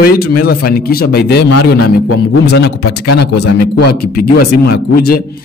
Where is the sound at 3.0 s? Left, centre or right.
Left.